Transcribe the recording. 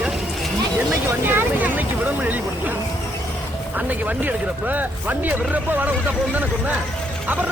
என்னைக்கு வண்டி எடுக்கணும், என்னைக்கு விடணும்னு எழுதி போட்டுருக்கேன். அன்னைக்கு வண்டி எடுக்கிறப்ப வண்டியை விடுறப்ப வாடகை கொடுத்தா போதும் தானே சொன்னேன். அப்புறம்.